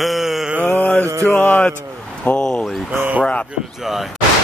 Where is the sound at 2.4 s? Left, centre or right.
Centre.